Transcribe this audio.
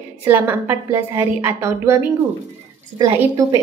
selama 14 hari atau 2 minggu. Setelah itu